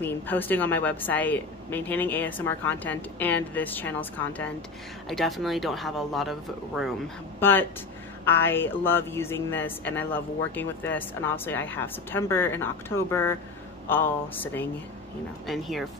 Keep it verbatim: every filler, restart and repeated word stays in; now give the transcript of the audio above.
Posting on my website, maintaining A S M R content, and this channel's content, I definitely don't have a lot of room, but I love using this and I love working with this. And obviously I have September and October all sitting, you know, in here.